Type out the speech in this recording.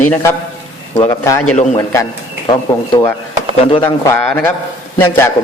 นี้นะครับ หัวกับท้ายจะลงเหมือนกันพร้อมโครงตัวส่วนตัวทางขวานะครับ เนื่องจากผม